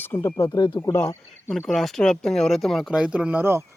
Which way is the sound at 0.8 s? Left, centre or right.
Left.